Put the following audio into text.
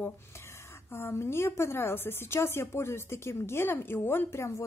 Мне понравился. Сейчас я пользуюсь таким гелем, и он прям вот.